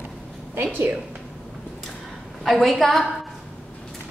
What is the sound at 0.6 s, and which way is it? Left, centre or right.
Speech, right.